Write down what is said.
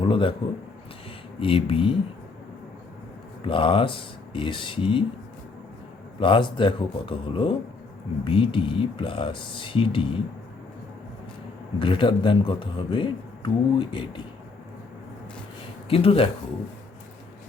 হলো দেখো, AB plus AC plus দেখো কত হলো, BD plus CD greater than কত হবে? 2 AD। কিন্তু দেখো।